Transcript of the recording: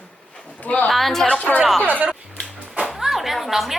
나는 제로 콜라. 아, 우리 언니 너무.